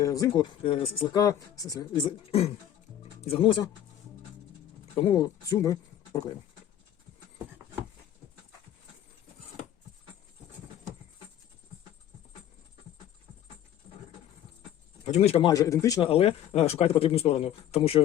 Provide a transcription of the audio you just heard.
Взимку слегка ізогнулася, тому цю ми проклеїмо. Годівничка майже ідентична, але шукайте потрібну сторону, тому що